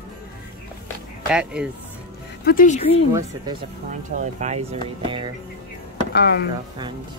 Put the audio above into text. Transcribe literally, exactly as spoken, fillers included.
That is... But there's green. Explicit. There's a parental advisory there. Um, Girlfriend.